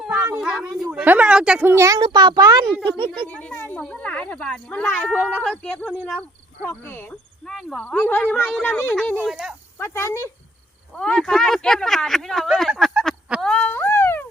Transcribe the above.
เฮ้ยมันออกจากถุงยางหรือเปล่าปัน บอกก็หลายเถอะบาทเนี่ย มันหลายพวงแล้วค่อยเก็บเท่านี้แล้วพอแกง แม่นบอก นี่เฮ้ยนี่มาอีกแล้วนี่นี่นี่ป้าแตนนี่ โอ้ยข้าเก็บระบาดพี่น้องเอ้ยโอ้ย